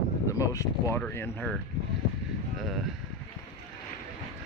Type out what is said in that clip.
The most water in her.